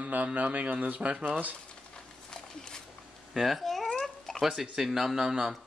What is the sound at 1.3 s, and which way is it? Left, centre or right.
Speech, right.